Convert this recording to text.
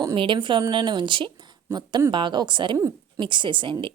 Medium ఫ్లేమ్లోనే ఉంచి మొత్తం బాగా ఒకసారి మిక్స్ చేసేయండి.